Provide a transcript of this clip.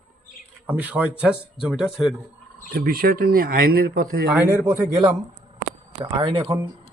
আমি স্বইচ্ছায় জমিটা ছেড়ে দেবো। তো বিষয়টা নিয়ে আইনের পথে যাননি? আইনের পথে গেলাম, তা আইন এখন।